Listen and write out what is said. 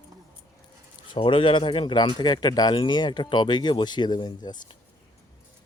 শহরেও যারা থাকেন, গ্রাম থেকে একটা ডাল নিয়ে একটা টবে গিয়ে বসিয়ে দেবেন জাস্ট।